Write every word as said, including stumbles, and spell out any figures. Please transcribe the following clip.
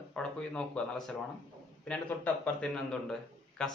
അവിടെ പോയി നോക്കുക, നല്ല സ്ഥലമാണ്. പിന്നെ അതിന്റെ തൊട്ടപ്പുറത്ത് തന്നെ എന്തുണ്ട്?